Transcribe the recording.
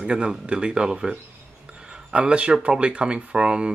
I'm gonna delete all of it. Unless you're probably coming from